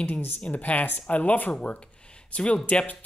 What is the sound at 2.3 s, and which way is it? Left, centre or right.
Speech, left.